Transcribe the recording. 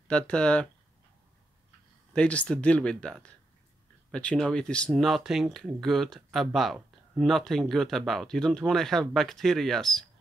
That they just deal with that. But you know, it is nothing good about. Nothing good about. You don't want to have bacteria.